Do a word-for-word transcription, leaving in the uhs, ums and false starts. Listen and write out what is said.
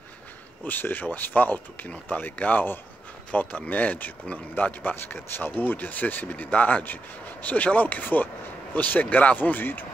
Ou seja, o asfalto que não está legal, falta médico na unidade básica de saúde, acessibilidade, seja lá o que for. Você grava um vídeo.